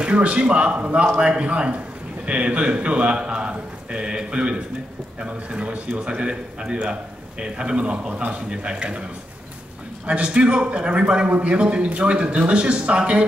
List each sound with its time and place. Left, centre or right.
0.0 s a man's voice: right
10.0 s a man's voice: right